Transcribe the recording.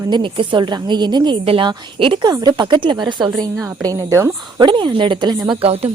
வந்து நிற்க சொல்கிறாங்க. என்னங்க இதெல்லாம், எதுக்கு அவரை பக்கத்தில் வர சொல்கிறீங்க அப்படின்னதும் உடனே அந்த இடத்துல நம்ம கௌதம்.